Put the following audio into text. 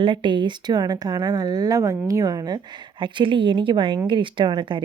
നല്ല ടേസ്റ്റുമാണ്, കാണാൻ നല്ല ഭംഗിയുമാണ്. ആക്ച്വലി എനിക്ക് ഭയങ്കര ഇഷ്ടമാണ്.